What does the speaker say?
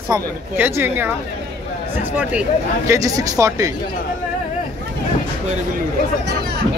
KG ಹೆಂಗೆ ಅಣ್ಣ? 640. KG 640.